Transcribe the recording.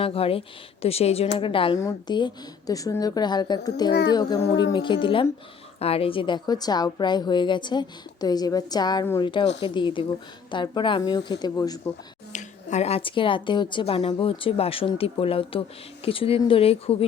ঘরে, তো সেই জন্য একটা ডালমুট দিয়ে তো সুন্দর করে হালকা একটু তেল দিয়ে ওকে মুড়ি মেখে দিলাম। আর এই যে দেখো চাও প্রায় হয়ে গেছে, তো এই যে এবার চা আর মুড়িটা ওকে দিয়ে দেবো, তারপর আমিও খেতে বসবো। আর আজকে রাতে হচ্ছে বানাবো হচ্ছে বাসন্তী পোলাও। তো কিছুদিন ধরেই খুবই